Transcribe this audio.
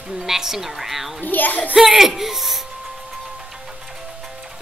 Messing around. Yes.